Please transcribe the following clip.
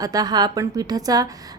आता हा आपण पिठाचा